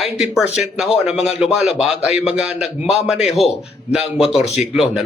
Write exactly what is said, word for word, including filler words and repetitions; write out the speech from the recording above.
ninety percent na ho ng mga lumalabag ay mga nagmamaneho ng motorsiklo.